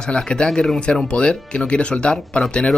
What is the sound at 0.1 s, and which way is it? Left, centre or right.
Speech, centre.